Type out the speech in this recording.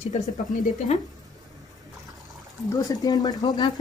अच्छी तरह से पकने देते हैं। 2 से 3 मिनट हो गया।